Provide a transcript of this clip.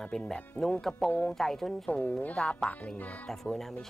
เป็นแบบนุ่งกระโปรงใจส้นสูงทาปากอะไรเงี้ยแต่โฟน่าไม่